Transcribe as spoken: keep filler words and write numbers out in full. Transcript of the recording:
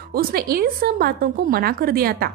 उसने इन सब बातों को मना कर दिया था।